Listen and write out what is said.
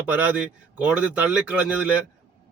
പരാതി കോടതി തള്ളിക്കളഞ്ഞതിലെ.